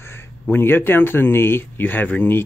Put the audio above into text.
When you get down to the knee, you have your knee